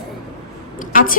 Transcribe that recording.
আছে।